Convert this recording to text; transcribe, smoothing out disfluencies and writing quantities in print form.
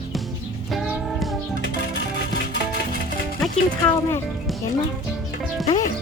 มากินข้าวแม่ เห็นไหม มาแม่